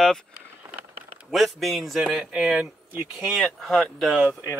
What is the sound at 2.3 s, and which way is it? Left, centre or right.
Speech, centre.